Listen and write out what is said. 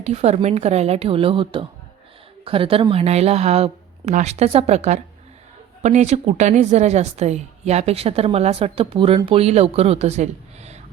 Ferment करायला ठेवलं होतं. खरं तर म्हणायला हा नाश्त्याचा प्रकार, पण याची कुटाणेच जरा जास्त आहे. यापेक्षा तर मला असं वाटतं पुरणपोळी लवकर होत असेल.